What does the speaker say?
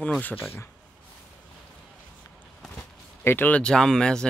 1500 টাকা। এটা হলো জাম।